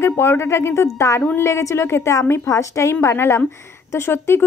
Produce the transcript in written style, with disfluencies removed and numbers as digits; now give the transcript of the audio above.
পরোটাটা কিন্তু দারুণ লেগেছিলো খেতে, আমি ফার্স্ট টাইম বানালাম, তো সত্যি।